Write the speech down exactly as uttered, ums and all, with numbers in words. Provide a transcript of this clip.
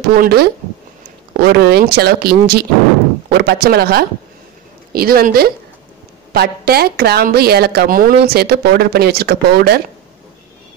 பூண்டு, ஒரு இன்ச் அளவுக்கு இஞ்சி, ஒரு பச்சை மிளகாய். இது வந்து பட்டை, கிராம்பு, ஏலக்காய் மூணும் சேர்த்து பவுடர் பண்ணி வச்சுருக்க பவுடர்.